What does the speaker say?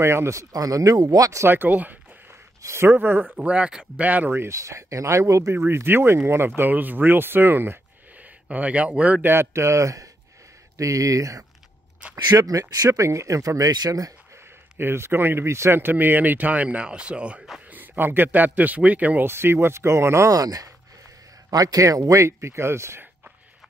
On the new WattCycle server rack batteries, and I will be reviewing one of those real soon. I got word that the shipping information is going to be sent to me anytime now, so I'll get that this week and we'll see what's going on. I can't wait because